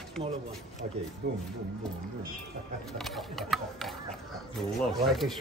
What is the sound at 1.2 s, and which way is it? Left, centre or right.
Speech, right.